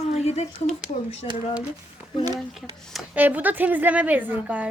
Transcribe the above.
Yedek kılıf koymuşlar herhalde. Bilmiyorum ki. Bu da temizleme bezi galiba.